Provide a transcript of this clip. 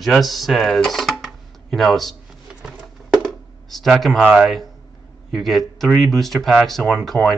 Just says, you know, Stack'em High. You get 3 booster packs and 1 coin.